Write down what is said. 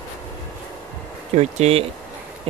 Cuci.